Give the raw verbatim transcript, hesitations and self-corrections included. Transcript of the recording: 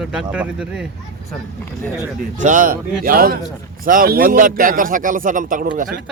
Doctor ಇದ್ರಿ. Sir, ಯಾವ sir, ಒಂದ ಟ್ಯಾಂಕರ್ ಸಾಕಲ್ಲ ಸರ್ ನಮ್ಮ ತಗಡೂರ್ಗ.